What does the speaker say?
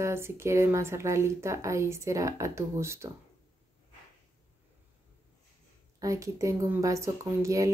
Si quieres más ralita, ahí será a tu gusto. Aquí tengo un vaso con hielo.